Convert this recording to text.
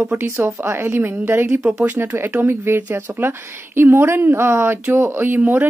Properties of element directly proportional to atomic weight ཟེར་ཙོགས་ལ། ཨི་མོ་ཌརན་